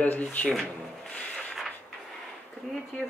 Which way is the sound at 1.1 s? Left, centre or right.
Centre.